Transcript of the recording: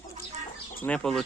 Не